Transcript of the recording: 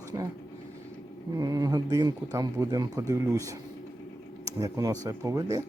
Годинку там будемо, подивлюсь, як воно себе поведе.